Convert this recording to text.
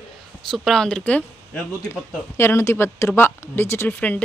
சூப்பராக வந்திருக்கு. 210. 210 ரூபா டிஜிட்டல் பிரிண்ட்.